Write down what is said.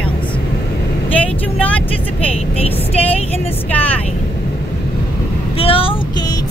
They do not dissipate. They stay in the sky. Bill Gates.